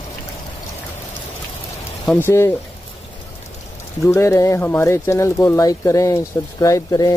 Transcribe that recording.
हमसे जुड़े रहें, हमारे चैनल को लाइक करें, सब्सक्राइब करें।